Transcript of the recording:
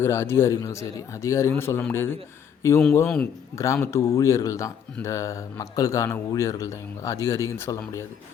இருக்கிற அதிகாரிகளும் சரி, அதிகாரிகள்னு சொல்ல முடியாது, இவங்களும் கிராமத்து ஊழியர்கள் தான். இந்த மக்களுக்கான ஊழியர்கள் தான் இவங்க, அதிகாரிகள்னு சொல்ல முடியாது.